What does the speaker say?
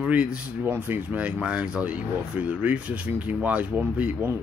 This is one thing that's making my anxiety go through the roof. Just thinking, why is one